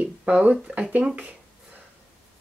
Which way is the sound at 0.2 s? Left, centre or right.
Right.